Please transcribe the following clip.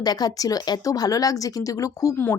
দেখাচ্ছিল, এত ভালো লাগছে, কিন্তু এগুলো খুব মোটা।